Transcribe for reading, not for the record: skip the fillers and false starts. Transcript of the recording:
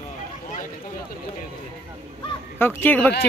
हो, चेक बघ.